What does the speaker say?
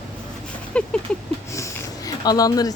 Alanlar.